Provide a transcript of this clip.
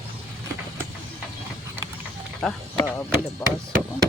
Ah, grabe, labaso.